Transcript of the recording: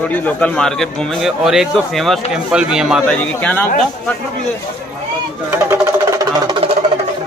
थोड़ी local market घूमेंगे और एक दो फेमस टेम्पल भी है माता जी की। क्या नाम था? हाँ।